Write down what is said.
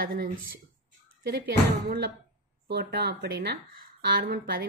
15. திருப்பி வந்து நம்ம 3ல் போட்டோம் அப்படின்னா 6 3 15.